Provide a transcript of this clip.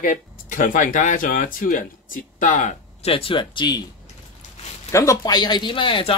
嘅強化形態咧，仲有超人捷德，即係超人 G。咁個幣係點咧？就